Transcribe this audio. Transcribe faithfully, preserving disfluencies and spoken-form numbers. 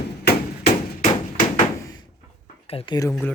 কালকে এই রুমগুলো।